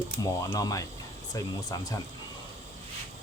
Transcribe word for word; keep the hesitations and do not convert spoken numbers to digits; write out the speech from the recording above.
หม้อหน่อไม้ใส่หมูสามชั้น